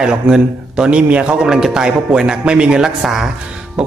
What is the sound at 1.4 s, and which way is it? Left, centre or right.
A man's voice, centre.